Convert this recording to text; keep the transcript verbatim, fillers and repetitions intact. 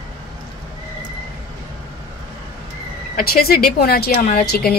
अच्छे से डिप होना चाहिए हमारा चिकन।